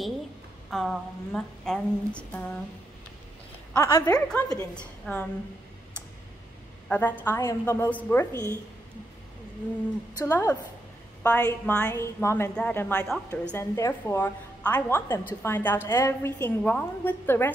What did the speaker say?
And I'm very confident that I am the most worthy to love by my mom and dad and my doctors, and therefore I want them to find out everything wrong with the rest.